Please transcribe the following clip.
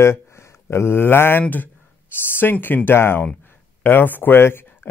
Land sinking down, earthquake.